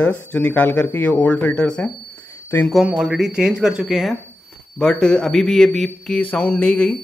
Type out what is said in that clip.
जो निकाल करके ये ओल्ड फिल्टर्स हैं, तो इनको हम ऑलरेडी चेंज कर चुके हैं, बट अभी भी ये बीप की साउंड नहीं गई।